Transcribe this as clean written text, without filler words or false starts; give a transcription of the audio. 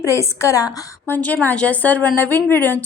Press करा, म्हणजे माझ्या सर्व नवीन व्हिडिओ.